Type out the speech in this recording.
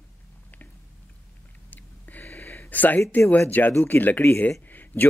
साहित्य वह जादू की लकड़ी है जो